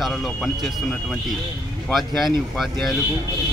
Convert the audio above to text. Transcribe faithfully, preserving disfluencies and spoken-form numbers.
శాలలో పనిచేస్తున్నటువంటి ఉపాధ్యాయుని ఉపాధ్యాయులకు.